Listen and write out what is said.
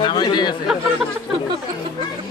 নামাই দিয়ে গেছে।